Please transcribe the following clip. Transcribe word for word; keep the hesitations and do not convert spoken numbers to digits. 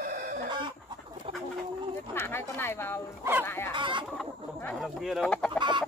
Thả hai con này vào trở lại à? Không thả lồng kia đâu.